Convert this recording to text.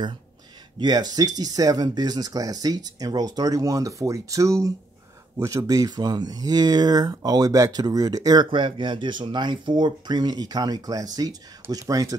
You have 67 business class seats in rows 31 to 42, which will be from here all the way back to the rear of the aircraft. You have an additional 94 premium economy class seats, which brings the